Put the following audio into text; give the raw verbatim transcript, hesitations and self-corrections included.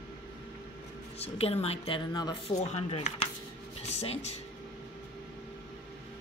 So we're gonna make that another four hundred percent.